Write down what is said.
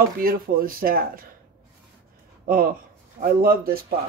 How beautiful is that? Oh, I love this box.